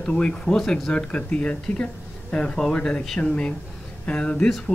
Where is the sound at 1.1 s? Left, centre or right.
Left.